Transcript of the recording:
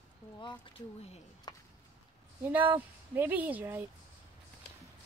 Walked away. You know, maybe he's right.